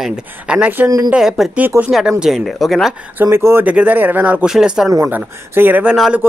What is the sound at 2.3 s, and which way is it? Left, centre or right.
Speech, centre.